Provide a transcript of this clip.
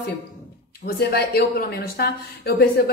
Você vai, eu pelo menos, tá? Eu percebo.